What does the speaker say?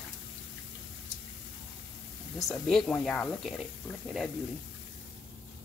This is a big one, y'all. Look at it. Look at that beauty.